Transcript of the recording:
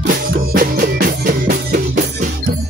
(no speech)